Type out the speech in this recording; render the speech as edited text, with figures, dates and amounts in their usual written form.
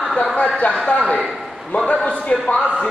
करना चाहता है मगर उसके पास।